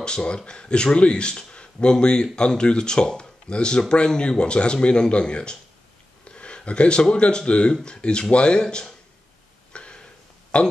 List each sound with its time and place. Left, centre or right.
0.0 s speech: centre
9.7 s a sound: left
10.5 s speech: centre